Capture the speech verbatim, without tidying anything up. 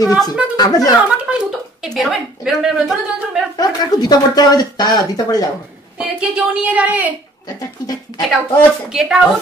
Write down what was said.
দিচ্ছি। আপনার জুতো আমাকে পাই জুতো। এ বেরোবেন, বেরোন বেরোন, চলো চলো চলো বেরোন। কাকু জুতো পরতে হবে, তা জুতো পরে যাবো। কে কেউ নিয়ে যাবে? Get out, get out.